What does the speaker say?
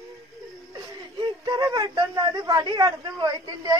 ഇത്ര പെട്ടെന്ന് അത് പടി കടന്നു പോയിട്ടില്ല.